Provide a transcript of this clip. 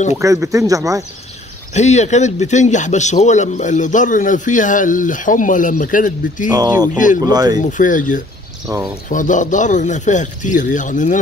وكانت بتنجح معاك؟ هي كانت بتنجح، بس هو لما اللي ضرنا فيها الحمى لما كانت بتيجي وجه الموت المفاجئ. فده ضرنا فيها كتير يعني.